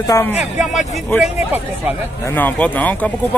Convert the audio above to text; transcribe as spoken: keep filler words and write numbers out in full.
Tá... É, porque há mais de vinte e três ninguém pode comprar, né? É, não, pode não. Acaba comprar.